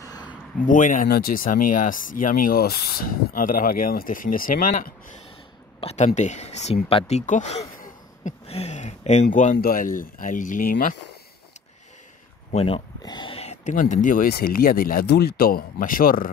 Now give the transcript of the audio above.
Buenas noches, amigas y amigos. Atrás va quedando este fin de semana. Bastante simpático en cuanto al clima. Bueno, tengo entendido que hoy es el día del adulto mayor.